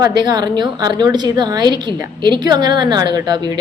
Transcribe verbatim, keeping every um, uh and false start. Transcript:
അദ്ദേഹം അറിഞ്ഞോ അറിഞ്ഞുകൊണ്ട് ചെയ്തതായിരിക്കില്ല. എനിക്കും അങ്ങനെ തന്നെയാണ് കേട്ടോ. വീഡിയോ.